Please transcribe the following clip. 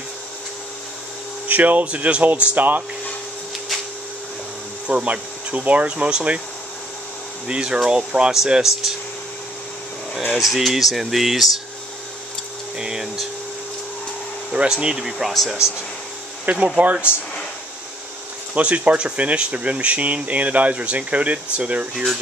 Shelves that just hold stock for my toolbars mostly. These are all processed as these and these, and the rest need to be processed. Here's more parts. Most of these parts are finished. They've been machined, anodized, or zinc coated, so they're here.